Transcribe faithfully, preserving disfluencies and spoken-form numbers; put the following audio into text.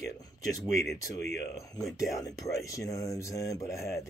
Get him. Just waited till he uh, went down in price, you know what I'm saying? But I had to.